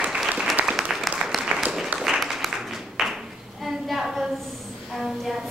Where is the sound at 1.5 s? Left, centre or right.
Right.